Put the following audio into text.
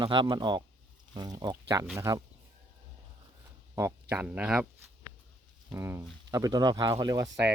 นะครับ มันออกจั่นนะครับ ออกจั่นนะครับ ถ้าเป็นต้นมะพร้าวเขาเรียกว่าแซ